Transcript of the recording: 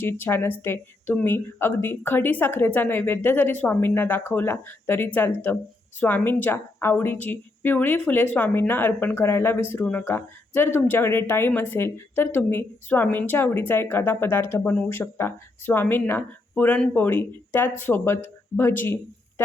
इच्छा नसते. तुम्ही अगदी खडी साखरेचा नैवेद्य जरी स्वामींना दाखवला तरी चालतं. स्वामींच्या आवडीची पिवळी फुले स्वामींना अर्पण करायला विसरू नका. जर तुमच्याकडे टाईम असेल तर तुम्ही स्वामींच्या आवडीचा एखादा पदार्थ बनवू शकता. स्वामींना पुरणपोळी, त्याचसोबत भजी.